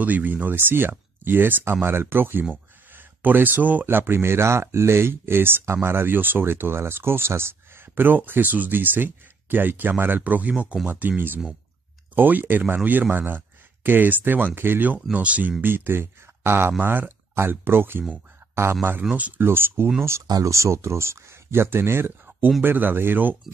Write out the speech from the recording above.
Divino decía, y es amar al prójimo. Por eso la primera ley es amar a Dios sobre todas las cosas. Pero Jesús dice que hay que amar al prójimo como a ti mismo. Hoy, hermano y hermana, que este Evangelio nos invite a amar al prójimo, a amarnos los unos a los otros y a tener un verdadero